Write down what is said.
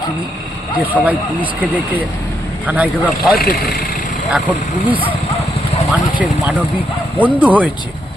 যে সবাই পুলিশকে দেখে থানায় গেলে ভয় পেত, এখন পুলিশ মানুষের মানবিক বন্ধু হয়েছে।